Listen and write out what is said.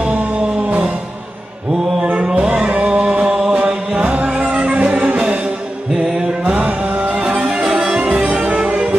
Λόγια λέμε.